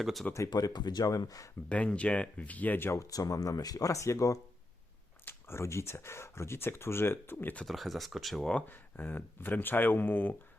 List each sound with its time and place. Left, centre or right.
0.0 s speech: centre
0.3 s speech: left
1.7 s speech: left
2.9 s speech: left
5.2 s speech: left
7.6 s speech: centre
8.6 s speech: left